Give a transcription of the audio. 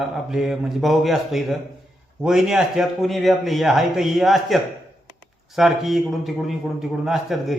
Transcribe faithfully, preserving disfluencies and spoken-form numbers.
आपले म्हणजे भाऊ बी असतो इथं, वहिनी असतात, कोणी बी आपले हे आहे तर ही असतात सारखी इकडून तिकडून इकडून तिकडून असतात घरी.